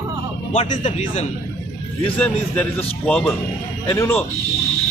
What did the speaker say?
What is the reason? Reason is there is a squabble. And you know,